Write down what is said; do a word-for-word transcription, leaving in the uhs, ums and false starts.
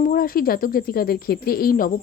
কুম্ভ রাশির জাতক জাতিকাদের ক্ষেত্রে এই নব।